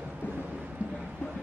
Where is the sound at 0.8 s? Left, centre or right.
Right.